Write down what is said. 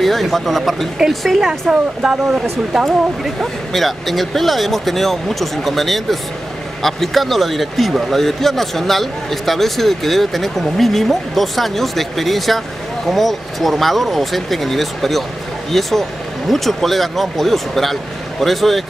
En cuanto a la parte... ¿El PELA ha dado resultado, director? Mira, en el PELA hemos tenido muchos inconvenientes aplicando la directiva. La directiva nacional establece de que debe tener como mínimo 2 años de experiencia como formador o docente en el nivel superior. Y eso muchos colegas no han podido superar. Por eso es